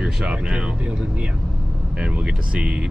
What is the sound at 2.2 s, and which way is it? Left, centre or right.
Speech, right.